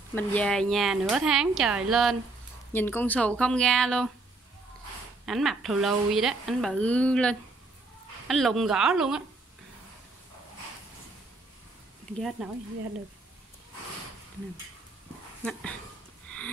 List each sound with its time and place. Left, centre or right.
0.1 s a woman's voice: centre
5.2 s a woman's voice: centre
12.1 s a woman's voice: centre